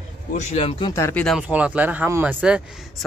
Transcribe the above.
Ko'rishinglar mumkin, torpedamiz holatlari hammasi.